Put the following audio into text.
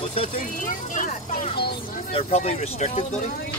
What's that do? They're probably restricted, buddy.